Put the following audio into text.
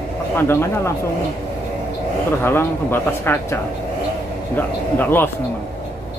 Pandangannya langsung terhalang pembatas kaca, nggak los memang.